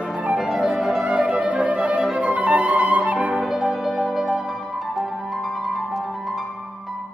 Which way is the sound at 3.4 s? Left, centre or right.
Centre.